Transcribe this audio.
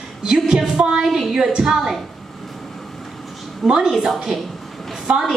You can find your talent. Money is okay. Fun.